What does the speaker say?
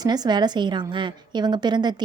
Business வேலை செய்கிறாங்க. இவங்க பிறந்த.